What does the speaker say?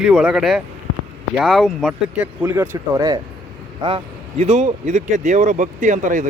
ಇಲ್ಲಿ ಒಳಗಡೆ ಯಾವ ಮಟ್ಟಕ್ಕೆ ಕೂಲಿಗಡ್ಸಿಟ್ಟವ್ರೆ. ಇದಕ್ಕೆ ದೇವರ ಭಕ್ತಿ ಅಂತಾರೆ. ಇದು.